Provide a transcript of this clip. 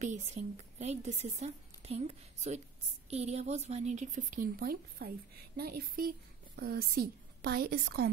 Base ring, right? This is the thing. So its area was 115.5. Now if we see, pi is common.